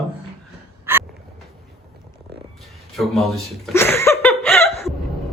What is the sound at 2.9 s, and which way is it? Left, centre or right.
Chuckle, centre.